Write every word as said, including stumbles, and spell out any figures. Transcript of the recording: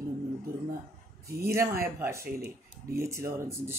മുതിർന്ന ധീരമായ ഭാഷയിൽ ഡി എച്ച് ലോറൻസിന്റെ.